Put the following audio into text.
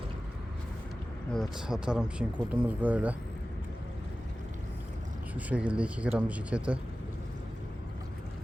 Evet, atarım çinkurdumuz böyle. Şu şekilde 2 gram jikete.